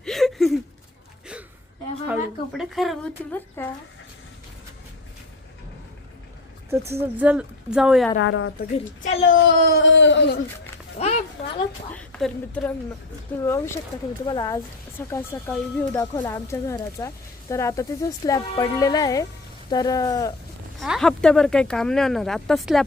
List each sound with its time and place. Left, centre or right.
0.0 s a sound: centre
2.0 s speech: centre
6.7 s speech: centre
8.2 s a woman's voice: left
9.3 s speech: left
10.9 s a sound: left
11.9 s speech: centre
20.7 s speech: centre